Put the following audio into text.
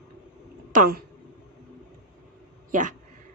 Tongue. Yeah.